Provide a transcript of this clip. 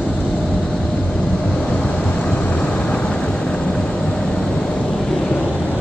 (no speech)